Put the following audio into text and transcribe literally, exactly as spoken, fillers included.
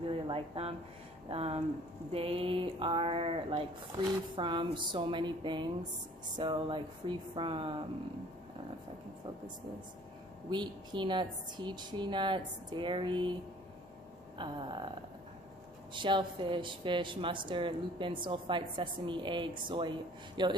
Really like them. Um, they are like free from so many things. So like free from, I don't know if I can focus this, wheat, peanuts, tea tree nuts, dairy, uh, shellfish, fish, mustard, lupin, sulfite, sesame, egg, soy. Yo,